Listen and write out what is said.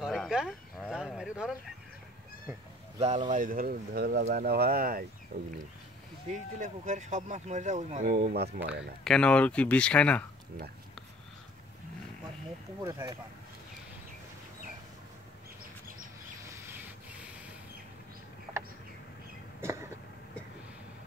জাল মারি ধরা যায় না ভাই, অগ্নি বিষ দিলে পুকুরে সব মাছ মরে যায়, ওই ও মাছ মরে না। কেন, ওর কি বিষ খায় না? না, ওর মুখ উপরে থাকে পানি।